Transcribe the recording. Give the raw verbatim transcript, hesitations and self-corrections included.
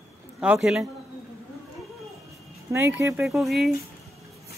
आओ खेलें। नहीं खे फेंकोगी।